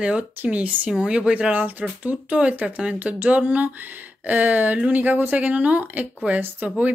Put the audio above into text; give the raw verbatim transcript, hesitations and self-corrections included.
È ottimissimo. Io poi tra l'altro ho tutto il trattamento giorno, eh, l'unica cosa che non ho è questo. Poi.